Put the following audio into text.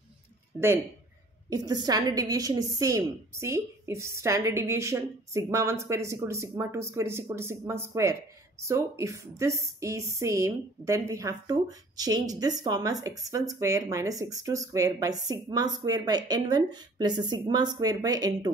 Then if the standard deviation is same, see, if standard deviation sigma 1 square is equal to sigma 2 square is equal to sigma square. So if this is same, then we have to change this form as x1 square minus x2 square by sigma square by n1 plus a sigma square by n2.